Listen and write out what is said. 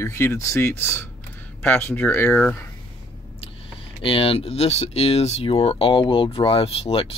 Your heated seats, passenger air, and this is your all-wheel drive select